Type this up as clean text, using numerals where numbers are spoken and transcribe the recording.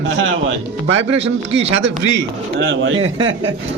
হ্যাঁ ভাই। ভাইব্রেশন কি সাথে ফ্রি? হ্যাঁ ভাই।